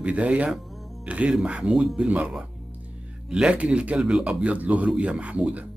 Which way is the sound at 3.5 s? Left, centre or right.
Right.